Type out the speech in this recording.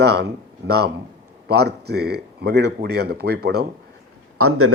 தான் நாம் பார்த்து மகிழக்கூடிய அந்த புகைப்படம். அந்த.